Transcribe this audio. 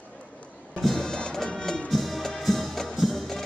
(no speech)